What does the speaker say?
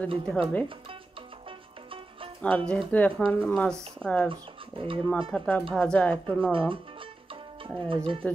দিতে হবে। আর যেহেতু এখন মাছ আর এই মাথাটা ভাজা একটু নরম, যেহেতু।